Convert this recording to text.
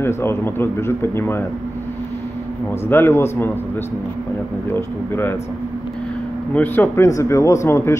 Сразу же матрос бежит, поднимает. Вот, задали лоцмана, соответственно, понятное дело, что убирается. Ну и все, в принципе, лоцман пришел.